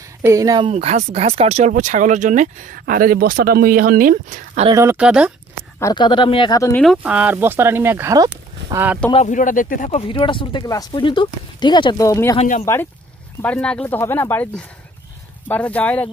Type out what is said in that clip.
এই না ঘাস কাটছি অল্প ছাগলের জন্যে। আর এই যে বস্তাটা মুই এখন নিম, আর এটা হলো কাদা, আর কাদাটা আমি এক হাতে নিনু, আর বস্তাটা নিম এক ঘাড়ত। আর তোমরা ভিডিওটা দেখতে থাকো, ভিডিওটা শুরু থেকে লাস্ট পর্যন্ত, ঠিক আছে? তো মুই এখন যাম বাড়িত, বাড়ি না গেলে তো হবে না, বাড়িতে যাওয়াই লাগবে।